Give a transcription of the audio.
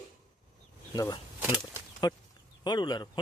இந்த பாரு, உள்ள பாரு. ஓடு, ஓடு உள்ளார.